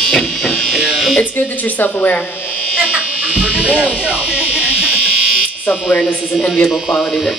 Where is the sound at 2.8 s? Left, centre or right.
Right.